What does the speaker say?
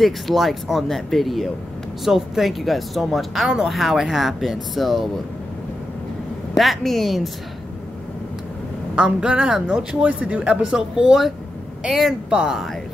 6 likes on that video. So thank you guys so much. I don't know how it happened, so that means I'm gonna have no choice to do episode 4 and 5.